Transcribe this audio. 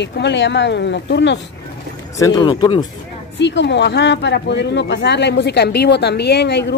¿Cómo le llaman? Nocturnos. Centros nocturnos. Sí, como, ajá, para poder uno pasarla. Hay música en vivo también, hay grupos.